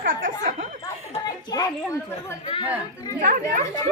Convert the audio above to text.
झाली आमची.